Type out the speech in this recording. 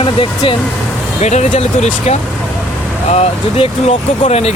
এখানে দেখছেন ব্যাটারি চালিত রিক্সা। যদি একটু লক্ষ্য করেন।